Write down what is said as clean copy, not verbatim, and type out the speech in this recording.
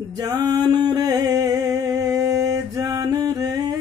जान रे जान रे।